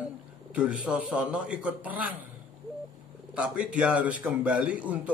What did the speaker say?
Dursasana ikut perang, tapi dia harus kembali untuk